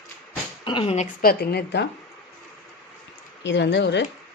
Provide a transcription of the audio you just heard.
Next பார்த்தீங்கன்னா இதுதான். இது வந்து ஒரு